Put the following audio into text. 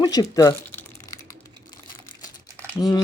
Mu çıktı?